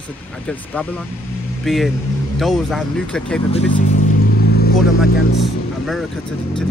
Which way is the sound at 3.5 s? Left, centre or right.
Left.